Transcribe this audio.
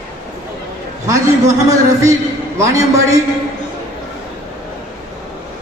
Haji Muhammad Rafi, Vaniyambadi.